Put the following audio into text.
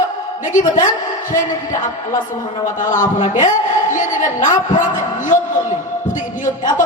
নেকি পেতেন, সেই নেকিটা আল্লাহ সুবহানাহু ওয়া তাআলা আপনাকে দিয়ে দেবেন না পড়াতে নিয়ত করলে। শুধু নিয়ত এত।